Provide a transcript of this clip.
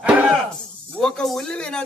ఒక ఉల్లి.